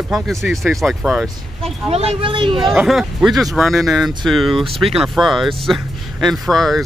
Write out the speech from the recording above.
Pumpkin seeds taste like fries. Like really, really, really. We just running into, speaking of fries, and fries.